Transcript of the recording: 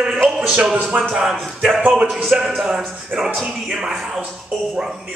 Oprah Show this one time, Def Poetry 7 times, and on TV in my house over a million.